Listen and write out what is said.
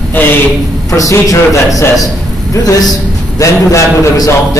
a procedure that says, do this, then do that with the result,